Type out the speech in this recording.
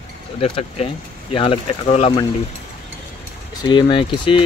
तो देख सकते हैं यहाँ लगता है ककरौला मंडी, इसलिए मैं किसी